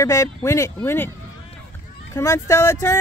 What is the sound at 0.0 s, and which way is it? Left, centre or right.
Speech, centre.